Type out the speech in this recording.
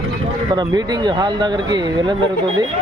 మన meeting hall దగ్గరికి వెళ్ళడం జరుగుతుంది.